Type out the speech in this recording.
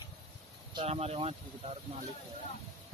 Sir हमारे वहाँ ठेकेदार मालिक है।